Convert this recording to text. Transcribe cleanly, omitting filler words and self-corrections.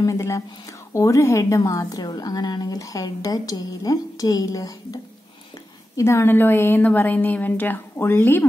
ഇതിൽ ഒരു ഹെഡ് മാത്രമേ ഉള്ളൂ. അങ്ങനെയാണെങ്കിൽ head, tail, tail, head. ഇതാണല്ലോ എ എന്ന് പറയുന്ന ഇവന്റ്. ഒള്ളി.